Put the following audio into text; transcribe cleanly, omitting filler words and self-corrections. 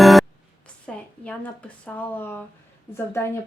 Все, я написала завдання.